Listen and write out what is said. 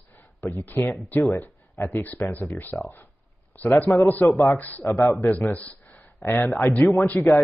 but you can't do it at the expense of yourself. So that's my little soapbox about business. And I do want you guys